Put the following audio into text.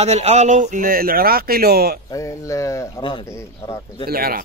هذا الالو العراقي لو العراقي. العراقي. العراقي.